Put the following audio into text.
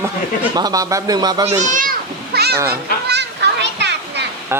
มามาแป๊บหนึ่งมาแป๊บหนึ่ง ข้างล่างเขาให้ตัดน่ะ